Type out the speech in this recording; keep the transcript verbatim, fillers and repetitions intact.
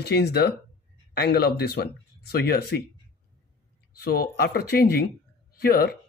Change the angle of this one. So here, see. So after changing here,